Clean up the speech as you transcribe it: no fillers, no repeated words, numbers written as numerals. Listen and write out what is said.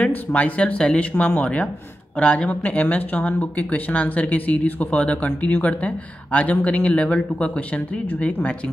Students, myself Shailesh Kumar Maurya और आज हम अपने MS Chauhan book के क्वेश्चन आंसर के सीरीज़ को फर्दर कंटिन्यू करते हैं। आज हम करेंगे लेवल 2 का क्वेश्चन 3 जो है एक मैचिंग।